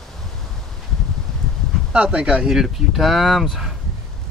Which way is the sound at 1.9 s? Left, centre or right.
Centre.